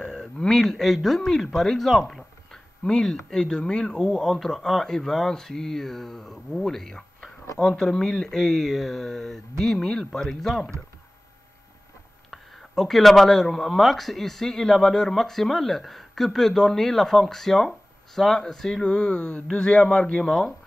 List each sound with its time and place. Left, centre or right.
0.0 s speech: centre
12.3 s speech: centre
20.2 s speech: centre